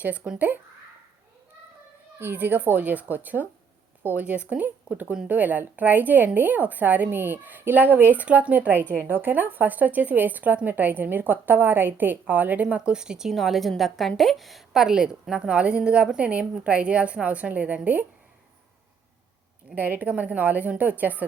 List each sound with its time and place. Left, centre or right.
0.0 s a woman's voice: centre
2.1 s a woman's voice: right
19.7 s a woman's voice: right